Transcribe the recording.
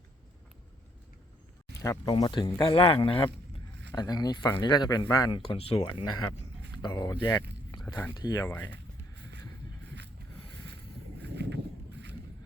ครับลงมาถึงด้านล่างนะครับ อันนี้ฝั่งนี้ก็จะเป็นบ้านคนสวนนะครับ เราแยกสถานที่เอาไว้